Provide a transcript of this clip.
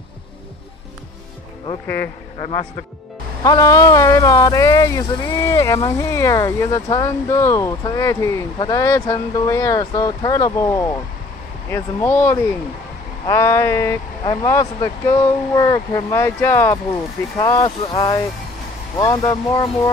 Okay, I must. Hello everybody, it's me, I'm here. It's Chengdu 18. Today Chengdu weather so terrible. It's morning. I must go work my job because I want more.